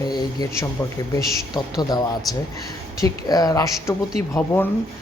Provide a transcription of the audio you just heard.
এই গেট সম্পর্কে বেশ তথ্য দেওয়া আছে। ঠিক রাষ্ট্রপতি ভবন।